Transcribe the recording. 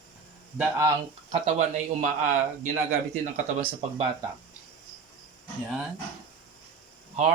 Ang katawan ay ginagamit din ng katawan sa pagbatak. Yan.